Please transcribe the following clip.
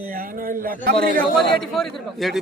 84 ಇದ್ದಿರ್ಬೇಕು.